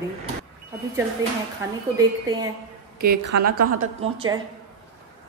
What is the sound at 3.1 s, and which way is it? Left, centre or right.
Speech, right.